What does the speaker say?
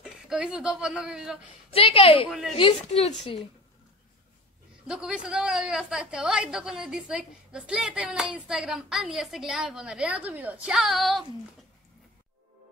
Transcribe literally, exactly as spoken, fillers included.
Ако ви се допадна видео, Чекај, исклучи. Доколку ви се допадна видео, ставете лајк, доколку не дислајк, да следите ме на Инстаграм, а ние се гледаме во наредното видео. Чао!